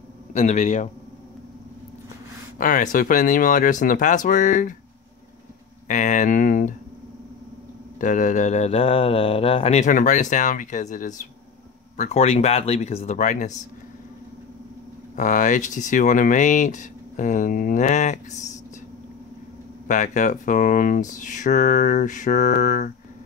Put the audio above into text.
In the video. Alright, so we put in the email address and the password. And da da da da da da da. I need to turn the brightness down because it is recording badly because of the brightness. HTC One M8, and next. Backup phones, sure, sure.